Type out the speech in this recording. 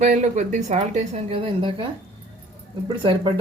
ఉల్లిపాయల్లో కొద్దిగా సాల్ట్ వేసాం కదా ఇందాక, ఇప్పుడు సరిపడ్డ.